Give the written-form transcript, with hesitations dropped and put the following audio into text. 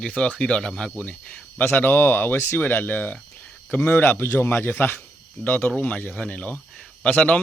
ဒ်သိးအဃံဒီးတၢ်မၤကိၣ်န့ၣ် ဘၣ်ဆၣ်ဒီးအဝဲစံးဝဲဒၣ်လၢ ကမၢဝဲဒၣ်ပယီၤမၤစၢၤသး ဒီးတရူးမၤစၢၤသးန့ၣ်လီၤ. ဘၣ်ဆၣ်ဒီး